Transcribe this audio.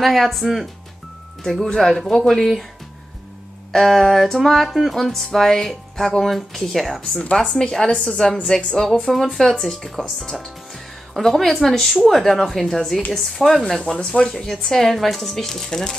Herzen, der gute alte Brokkoli, Tomaten und 2 Packungen Kichererbsen, was mich alles zusammen 6,45 € gekostet hat. Und warum ihr jetzt meine Schuhe da noch hinter seht, ist folgender Grund. Das wollte ich euch erzählen, weil ich das wichtig finde.